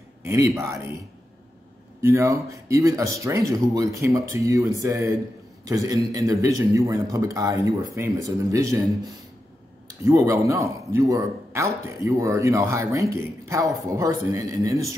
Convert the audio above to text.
Anybody, you know, even a stranger who would came up to you and said, because in the vision, you were in the public eye and you were famous. So in the vision, you were well known. You were out there. You were, you know, high ranking, powerful person in the industry.